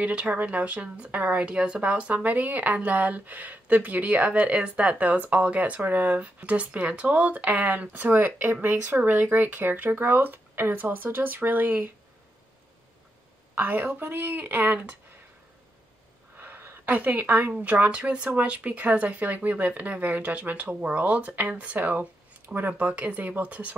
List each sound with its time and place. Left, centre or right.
0.0 s speech: right
1.4 s speech: centre; by 11.9 s right
13.6 s speech: right
16.3 s speech: right